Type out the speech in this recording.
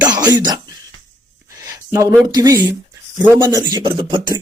ಆಯುಧ. ನಾವು ನೋಡ್ತೀವಿ ರೋಮನ್ನರಿಗೆ ಬರೆದ ಪತ್ರಿಕೆ.